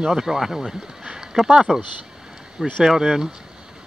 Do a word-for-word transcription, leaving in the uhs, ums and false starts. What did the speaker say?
Another island, Karpathos. We sailed in.